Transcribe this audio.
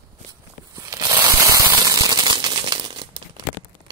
(no speech)